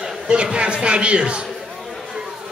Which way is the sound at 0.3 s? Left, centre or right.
Right.